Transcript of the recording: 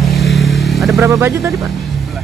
Ada berapa baju tadi, Pak?